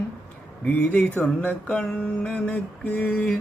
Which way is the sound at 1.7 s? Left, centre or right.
Centre.